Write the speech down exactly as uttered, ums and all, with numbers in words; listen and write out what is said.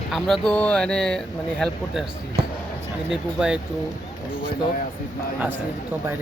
আমরা তো এনে মানে হেল্প করতে আসছি যে নিপু ভাই একটু অসুস্থ, আসিফ তো বাইরে।